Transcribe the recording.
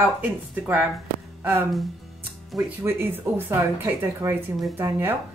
Our Instagram, which is also Cake Decorating with Danyel.